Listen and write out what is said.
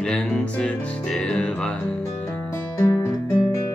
Glänzet der Wald.